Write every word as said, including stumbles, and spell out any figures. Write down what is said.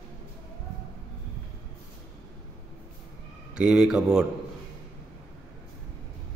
T V cupboard.